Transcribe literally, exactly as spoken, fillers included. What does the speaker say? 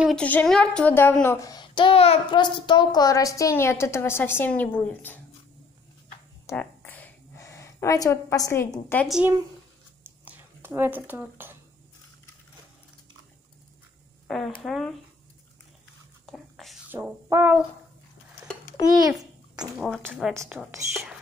Уже мертво давно, то просто толку растения от этого совсем не будет. Так, давайте вот последний дадим. В этот вот. Ага. Так, все, упал. И вот в этот вот еще.